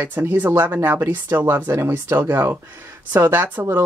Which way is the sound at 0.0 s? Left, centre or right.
Right.